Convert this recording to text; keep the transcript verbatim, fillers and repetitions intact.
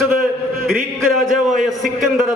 Greek രാജാവായ സിക്കന്ദർ.